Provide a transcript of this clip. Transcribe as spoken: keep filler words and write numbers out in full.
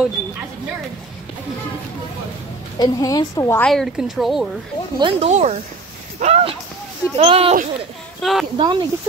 As a nerd, I can see this is Enhanced wired controller. Lindor. Ah! Keep it. Ah! Hold it. Dominic, get the